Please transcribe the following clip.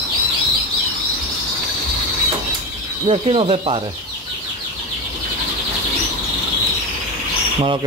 Y aquí no se pare. Malo que